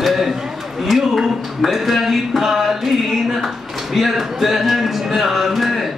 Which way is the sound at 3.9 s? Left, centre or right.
Centre.